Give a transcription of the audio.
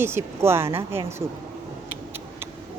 20 กว่านะแพงสุด